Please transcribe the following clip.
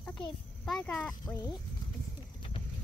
Okay, bye guys. Wait.